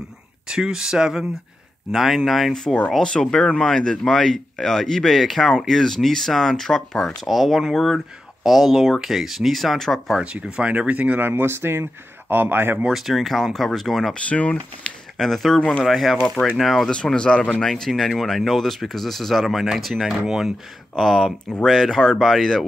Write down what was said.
27994. Also, bear in mind that my eBay account is Nissan Truck Parts. All one word, all lowercase. Nissan Truck Parts. You can find everything that I'm listing. I have more steering column covers going up soon. And the third one that I have up right now, this one is out of a 1991. I know this because this is out of my 1991 red hard body that